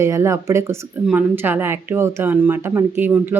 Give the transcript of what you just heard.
చేయాలి. అప్పుడే మనం చాలా యాక్టివ్ అవుతాం అనమాట. మనకి ఒంట్లో.